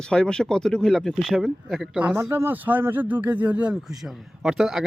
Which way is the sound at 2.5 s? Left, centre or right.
Right.